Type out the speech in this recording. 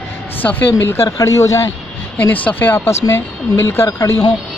सफ़े मिलकर खड़ी हो जाएं, यानी सफ़े आपस में मिलकर खड़ी हों।